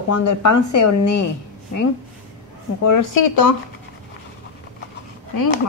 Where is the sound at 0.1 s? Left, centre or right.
Left.